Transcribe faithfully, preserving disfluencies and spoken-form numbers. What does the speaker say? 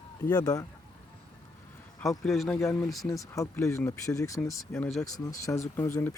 Ya da halk plajına gelmelisiniz. Halk plajında pişeceksiniz, yanacaksınız. Şezlongların üzerinde.